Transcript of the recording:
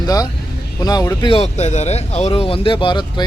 ಪುನಃ ಉಡುಪಿಗೆ ಹೋಗ್ತಾ ಇದ್ದಾರೆ. ಅವರು ವಂದೇ ಭಾರತ್ ಟ್ರೈನ್.